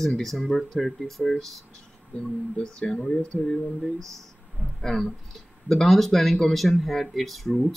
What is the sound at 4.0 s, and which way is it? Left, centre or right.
Speech, right.